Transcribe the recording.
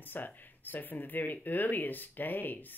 So from the very earliest days.